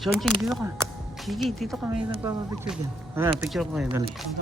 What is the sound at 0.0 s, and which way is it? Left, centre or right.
Speech, centre.